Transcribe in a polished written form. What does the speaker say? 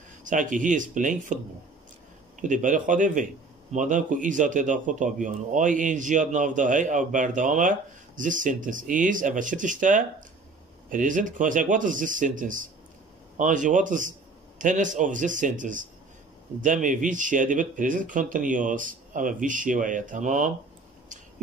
Sanki he is playing football. Tu dê berê xwe dê vê. Madem ku is tê da qutabiyan û ing ya nav da hey ew berdewam e. This sentence is ev çi tişt e? Present continuous. What is this sentence? Anjî what is tense of this sentence? Demê vî çiye dê bit present continuous. Ev vî şêwe ye tamam.